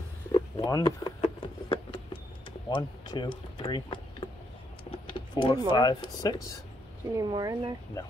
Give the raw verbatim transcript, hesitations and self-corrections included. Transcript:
One, one, two, three, four, five, six. Do you need more in there? No.